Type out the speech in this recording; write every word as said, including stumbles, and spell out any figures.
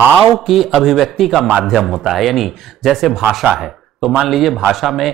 भाव की अभिव्यक्ति का माध्यम होता है। यानी जैसे भाषा है, तो मान लीजिए भाषा में।